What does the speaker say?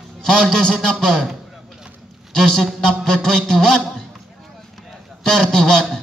Foul jersey number 21. 31.